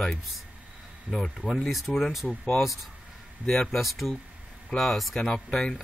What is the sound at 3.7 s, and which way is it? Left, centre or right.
Speech, centre.